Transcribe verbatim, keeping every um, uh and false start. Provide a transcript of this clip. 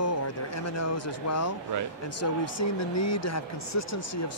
or their M N Os as well. Right. And so we've seen the need to have consistency of